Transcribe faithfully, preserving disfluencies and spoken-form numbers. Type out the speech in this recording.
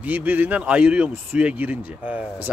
Birbirinden ayırıyormuş suya girince. He. Mesela.